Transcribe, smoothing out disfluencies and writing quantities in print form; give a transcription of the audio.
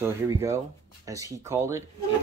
So here we go. As he called it,